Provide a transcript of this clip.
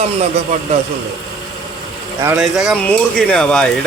না ব্যাপারটা আসলে। এখন এই জায়গা মুরগি না ভাই, এটা।